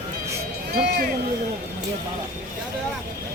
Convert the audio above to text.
ಖರ್ಚು ಭಾಳ.